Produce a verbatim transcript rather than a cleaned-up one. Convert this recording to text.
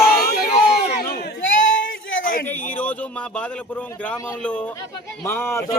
అయితే ఈ రోజు మా బాదలపురం గ్రామంలో మా.